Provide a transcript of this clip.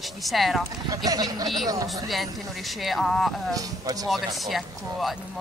Di sera e quindi uno studente non riesce a muoversi, ecco, in modo